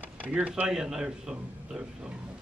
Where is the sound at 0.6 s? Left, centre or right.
Centre.